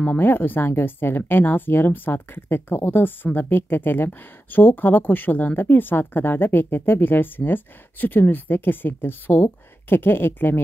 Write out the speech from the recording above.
Kullanmamaya özen gösterelim. En az yarım saat 40 dakika oda ısısında bekletelim. Soğuk hava koşullarında 1 saat kadar da bekletebilirsiniz. Sütümüzü de kesinlikle soğuk keke eklemeyelim.